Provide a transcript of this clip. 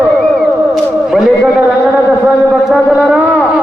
Bollikonda Ranganatha Swamy భక్తాదులారా.